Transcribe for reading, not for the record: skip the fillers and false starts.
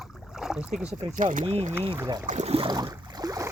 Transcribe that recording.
Я ж тільки що кричав, ні, ні, бля.